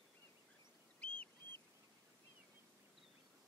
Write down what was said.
(no speech)